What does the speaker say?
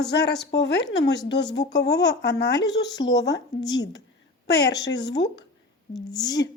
Зараз повернемось до звукового аналізу слова "дід". Перший звук дз.